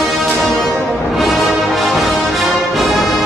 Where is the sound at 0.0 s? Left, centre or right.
Centre.